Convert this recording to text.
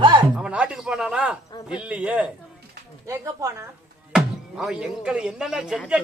அவன் நாட்டுக்கு போனானா? இல்லையே. எங்க போனா? அவன் எங்களை என்னென்ன செஞ்ச?